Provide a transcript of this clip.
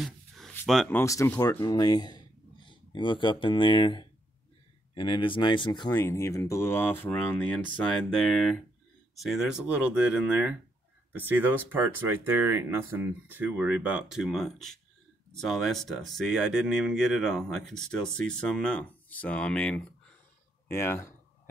But most importantly, you look up in there and it is nice and clean. Even blew off around the inside there. See, there's a little bit in there. But see, those parts right there ain't nothing to worry about too much. It's all that stuff. See, I didn't even get it all. I can still see some now. So, I mean, yeah.